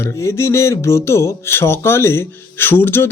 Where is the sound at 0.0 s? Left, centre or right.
Left.